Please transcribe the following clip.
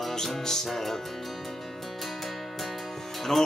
And 7. And